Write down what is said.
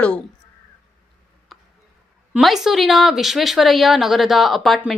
ಮೈಸೂರಿನ ವಿಶ್ವೇಶ್ವರಯ್ಯ ನಗರದ ಅಪಾರ್ಟ್ಮೆಂಟ್.